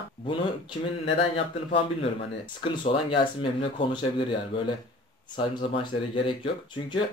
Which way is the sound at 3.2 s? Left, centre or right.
Centre.